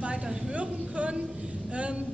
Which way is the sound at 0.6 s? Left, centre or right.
Right.